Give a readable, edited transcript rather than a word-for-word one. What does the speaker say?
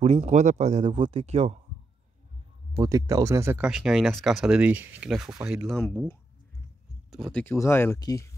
Por enquanto, rapaziada, eu vou ter que, ó, vou ter que tá usando essa caixinha aí nas caçadas de que nós for fazer de lambu. Eu vou ter que usar ela aqui.